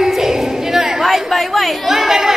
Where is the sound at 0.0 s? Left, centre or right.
Centre.